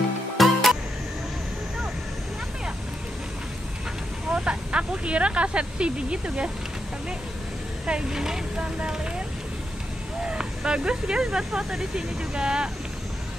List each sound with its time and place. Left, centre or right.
0.4 s music: centre
4.3 s speech: centre
7.8 s speech: centre
10.2 s speech: centre